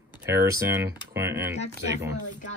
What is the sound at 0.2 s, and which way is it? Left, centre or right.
Speech, centre.